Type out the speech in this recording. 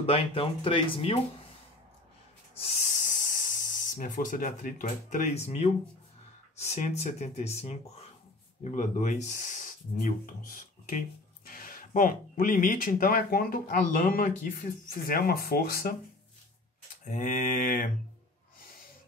Dá então 3.000. Minha força de atrito é 3.175,2 newtons, ok? Bom, o limite então é quando a lama aqui fizer uma força.